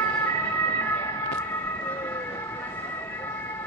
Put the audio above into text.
(no speech)